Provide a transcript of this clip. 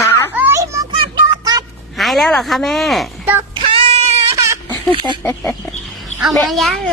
เอ้ยมันกัดกัด หายแล้วเหรอคะแม่ ตกค่ะ เอามาแล้ว